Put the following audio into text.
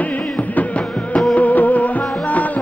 Oh, halala.